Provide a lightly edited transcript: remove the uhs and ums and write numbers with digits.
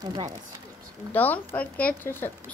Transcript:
Don't forget to subscribe.